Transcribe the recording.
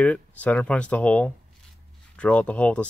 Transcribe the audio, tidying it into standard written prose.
Center punch the hole, drill out the hole with a